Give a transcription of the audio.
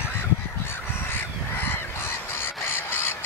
(no speech)